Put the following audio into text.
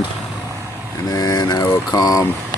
And then I will come.